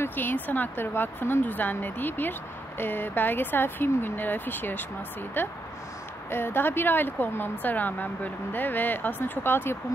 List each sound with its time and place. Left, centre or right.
0.0 s speech: left